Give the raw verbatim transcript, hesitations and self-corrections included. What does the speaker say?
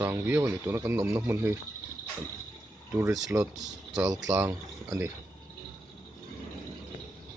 Sang viau a ni. Tuna kan awmna hmun hi Tourist Lodge Chaltlang a ni.